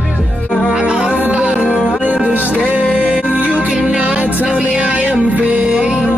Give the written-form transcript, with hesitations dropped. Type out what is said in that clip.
I understand. You cannot tell me I am free.